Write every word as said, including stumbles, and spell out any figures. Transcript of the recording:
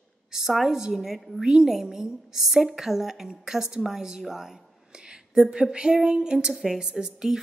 size unit, renaming, set color, and customize U I. The preparing interface is default.